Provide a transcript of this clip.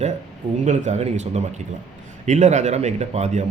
உங்களுக்காக நீங்கள் சொந்தமாக்கிக்கலாம். இல்லை ராஜாராம், என்கிட்ட பாதி.